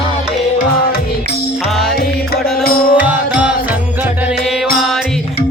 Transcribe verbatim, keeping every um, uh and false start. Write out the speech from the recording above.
देवारी, हारी पडलो आता संकट निवारी.